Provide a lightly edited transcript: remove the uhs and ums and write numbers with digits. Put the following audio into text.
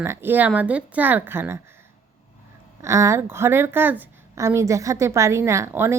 এ আমাদের চারখানা। আর ঘরের কাজ আমি দেখাতে পারি না, অনেক।